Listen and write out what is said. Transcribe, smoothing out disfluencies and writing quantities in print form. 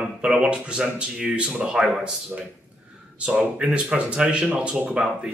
But I want to present to you some of the highlights today. So in this presentation, I'll talk about the